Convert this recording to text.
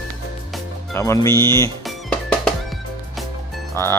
ถ้ามันมี